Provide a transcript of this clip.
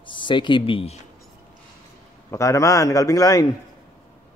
CKB. Baka naman, Calvin Klein.